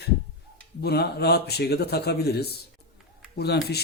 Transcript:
Buna rahat bir şekilde takabiliriz. Buradan fiş.